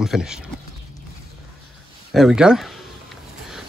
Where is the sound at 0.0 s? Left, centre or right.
Centre.